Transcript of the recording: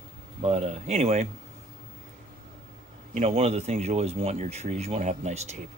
But anyway, you know, one of the things you always want in your trees, you want to have a nice taper.